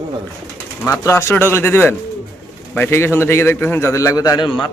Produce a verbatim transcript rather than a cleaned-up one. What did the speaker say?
মাত্র আটশো টাকা করে দিয়ে দিবেন ভাই। ঠিকই সুন্দর, ঠিকই দেখতেছেন, যাদের লাগবে তারা নেবেন। মাত্র।